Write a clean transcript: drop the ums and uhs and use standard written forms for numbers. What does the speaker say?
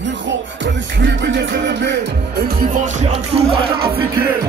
Négro, weil ich real bin, يا زلمة. Im Givenchy-Anzug, einer Afrikaner.